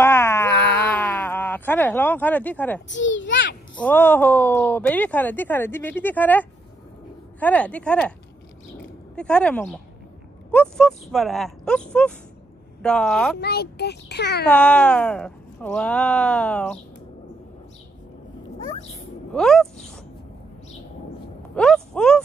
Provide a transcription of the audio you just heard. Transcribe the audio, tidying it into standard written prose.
ཝ། ག་རེ་ལོང་ག་རེ་འདི་ག་རེ། Giraffe. ཨོ་ཧོ། བེ་བི་ག་རེ་འདི་ག་རེ་འདི་བེ་བི་འདི་ག་རེ། ག་རེ་འདི་ག་རེ། འདི་ག་རེ་མོ་མོ། ཝུཕ་ཝུཕ་མ་རེད། ཝུཕ་ཝུཕ། Dog. My car. Car. Wow. Woof. Woof, woof.